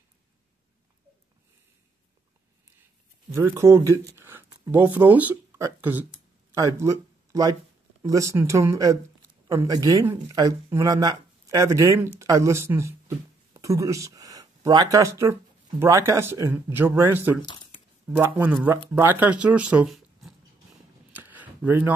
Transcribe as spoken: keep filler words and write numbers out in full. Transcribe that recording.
Very cool. Get both of those because I li- like listening to them at um, a game. I when I'm not at the game, I listen to Cougars broadcaster broadcast, and Joe Brand's the one of the broadcasters. So right now.